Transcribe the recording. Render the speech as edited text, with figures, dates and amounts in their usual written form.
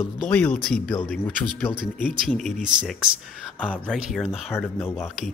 Loyalty Building, which was built in 1886, right here in the heart of Milwaukee.